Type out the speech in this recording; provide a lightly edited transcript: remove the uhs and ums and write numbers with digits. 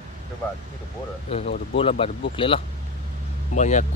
အိၣ်တဘိလီၤ ဘၣ်တဘိကျဲလီၤ, ဘၣ်ညါကိ